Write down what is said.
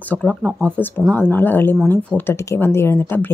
6 o'clock நான் office போகணும். அதனால ஏர்லி மார்னிங் 4:30க்கே வந்து எழுந்துட்டேன்.